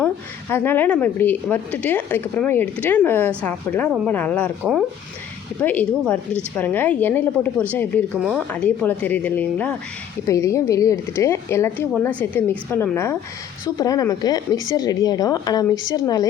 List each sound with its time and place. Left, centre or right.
0.0 s a woman's voice: centre
15.7 s speech: left
16.0 s a woman's voice: centre